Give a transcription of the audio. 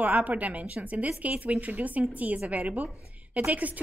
Upper dimensions. In this case, we're introducing t as a variable. That takes us to